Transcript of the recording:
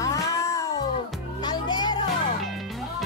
Wow! Kaldero!